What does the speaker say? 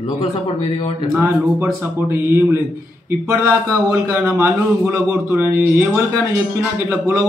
Local support మీది కాబట్టి నా లోపల సపోర్ట్ ఏం లేదు. ఇప్పటిదాకా ఓలికైనా మళ్ళీ గులగొడుతున్నాని ఏ ఓలికైనా చెప్పినా ఇట్లా.